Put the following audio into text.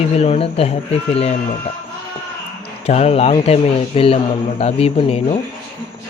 Feel అంటే అంత happy feel అయ్యాను అనమాట. చాలా లాంగ్ టైం వెళ్ళాము అనమాట హబీబు నేను.